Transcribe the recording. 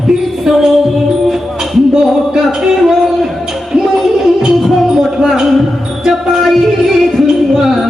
พิศวง บอกกับไอ้วง มึงคงหมดหวัง จะไป ถึงว่า